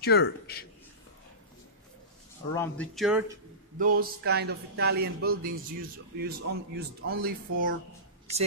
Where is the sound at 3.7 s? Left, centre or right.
Right.